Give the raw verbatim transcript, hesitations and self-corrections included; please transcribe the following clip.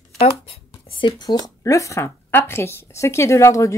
Hop, c'est pour le frein. Après, ce qui est de l'ordre du